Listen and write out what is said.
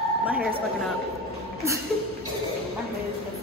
My hair is fucking up. My hair is